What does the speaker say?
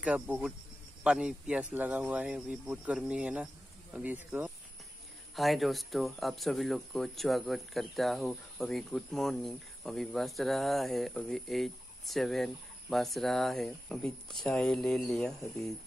का बहुत पानी प्यास लगा हुआ है, अभी बहुत गर्मी है ना, अभी इसको। हाय दोस्तों, आप सभी लोग को स्वागत करता हूँ। अभी गुड मॉर्निंग, अभी बज रहा है, अभी 8:07 बज रहा है। अभी चाय ले लिया, अभी।